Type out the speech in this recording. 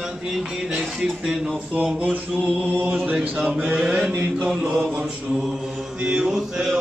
Τη γην εξήλθεν ο φόβος σου, δεξαμένην τον λόγον σου, Διού Θεό.